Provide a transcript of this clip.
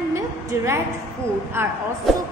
Milk-derived food are also